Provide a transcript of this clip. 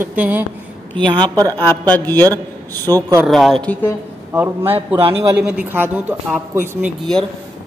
सकते हैं कि यहाँ पर आपका गियर शो कर रहा है, ठीक है। और मैं पुरानी वाले में दिखा दूँ तो आपको इसमें गियर।